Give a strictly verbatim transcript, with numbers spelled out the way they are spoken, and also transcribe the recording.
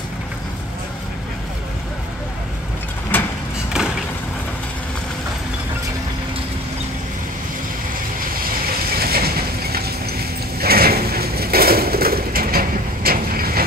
(no speech)